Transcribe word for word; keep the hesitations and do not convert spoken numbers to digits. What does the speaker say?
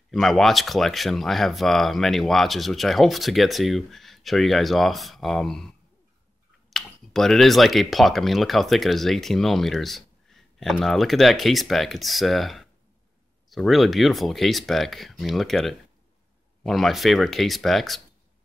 In my watch collection, I have uh, many watches, which I hope to get to show you guys off. Um, but it is like a puck. I mean, look how thick it is, eighteen millimeters. And uh, look at that case back. It's, uh, it's a really beautiful case back. I mean, look at it. One of my favorite case backs.